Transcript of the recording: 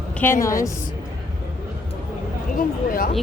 Cannons. 이건 뭐야?